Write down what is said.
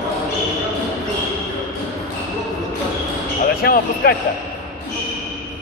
А зачем опускать-то?